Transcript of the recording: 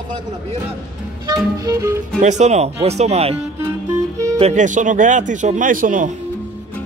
Fare una birra? Questo no, questo mai. Perché sono gratis, ormai sono.